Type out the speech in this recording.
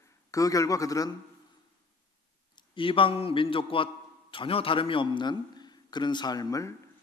그 결과 그들은 이방 민족과 전혀 다름이 없는 그런 삶을